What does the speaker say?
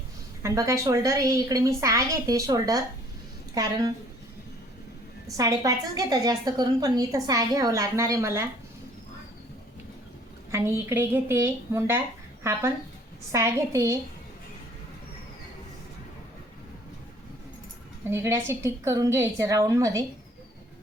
आणि बघा शोल्डर आहे इकडे मी 6 घेते शोल्डर, कारण 5.5च घेता जास्त करून, पण मी इथं 6 घ्यावं लागणार आहे मला. आणि इकडे घेते मुंडा, हा पण 6 घेते. आणि इकडे अशी टिक करून घ्यायचे राऊंडमध्ये.